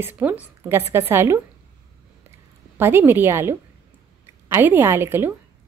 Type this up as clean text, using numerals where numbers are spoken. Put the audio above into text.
Spoons గసగసాలు, 10 మిరియాలు, 5 యాలకులు.